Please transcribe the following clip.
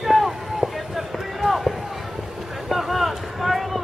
Get the freedom.